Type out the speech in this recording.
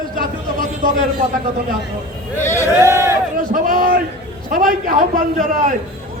জাতীয়তাবাদী দলের পতাকা তলে আসুন। আপনারা সবাইকে আহ্বান জানাই।